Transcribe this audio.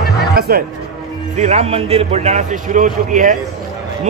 Sir, Shri Ram मंदिर बुल्ढाना से शुरू हो चुकी है।